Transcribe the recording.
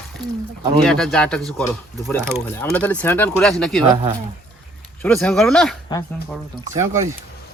নিয়ে একটা যা একটা কিছু করো, দুপুরে খাবো ওখানে। আমরা তাহলে স্নান টান করে আসি নাকি? হ্যাঁ হ্যাঁ। শুনো, স্নান করবো না? হ্যাঁ, স্নান করবো তো। স্নান করি।